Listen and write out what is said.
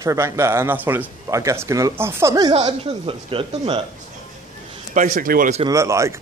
Metro Bank there, and that's what it's, I guess, going to... Oh, fuck me, that entrance looks good, doesn't it? Basically what it's going to look like.